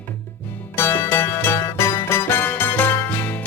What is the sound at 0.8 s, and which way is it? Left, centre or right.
Music, left.